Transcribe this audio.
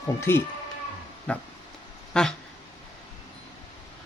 คงที่ นะครับ อ่ะ